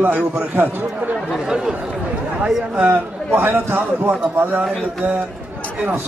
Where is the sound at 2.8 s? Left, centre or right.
Right.